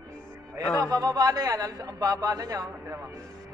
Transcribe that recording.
Ayan na, bababa na yan. Ang baba na niya. Oh. Tignan mo.